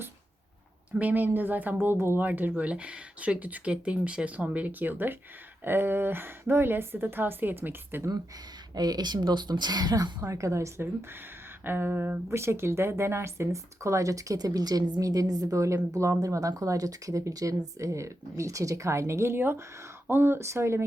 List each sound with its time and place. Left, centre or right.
0.9 s speech: right
8.7 s speech: right
10.2 s speech: right
11.6 s speech: right